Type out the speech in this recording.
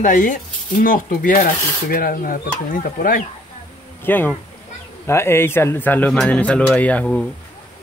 Ahí no estuviera, si estuviera una personita por ahí. ¿Quién? Ah, ey, salud, manden un saludo ahí a Ju.